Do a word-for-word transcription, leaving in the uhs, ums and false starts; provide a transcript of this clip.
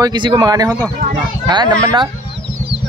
कोई किसी को मंगाने हो तो है नंबर ना।